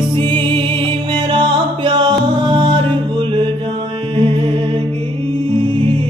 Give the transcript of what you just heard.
सी मेरा प्यार भूल जाएगी।